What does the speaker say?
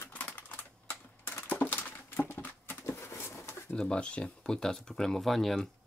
Zobaczcie, płyta z oprogramowaniem.